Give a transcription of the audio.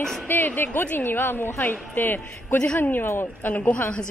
して、で、5時にはもう入って、5時半にはご飯始